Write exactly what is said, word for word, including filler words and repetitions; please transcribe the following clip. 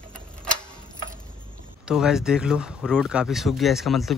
तो गाइस देख लो रोड काफ़ी सूख गया, इसका मतलब।